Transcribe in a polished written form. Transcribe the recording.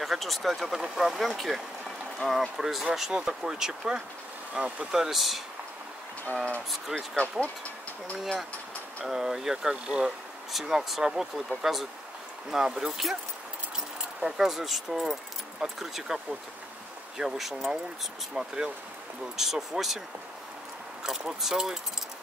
Я хочу сказать о такой проблемке. Произошло такое ЧП. Пытались вскрыть капот у меня. Я как бы сигналка сработала и показывает на брелке. Показывает, что открытие капота. Я вышел на улицу, посмотрел. Было часов 8. Капот целый.